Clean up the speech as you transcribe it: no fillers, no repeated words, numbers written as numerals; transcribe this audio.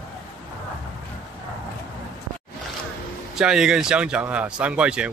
这样一根香肠哈，3块钱。